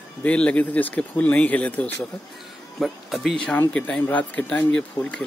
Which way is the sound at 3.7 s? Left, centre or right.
Centre.